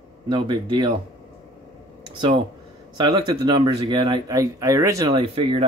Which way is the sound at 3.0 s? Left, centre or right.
Centre.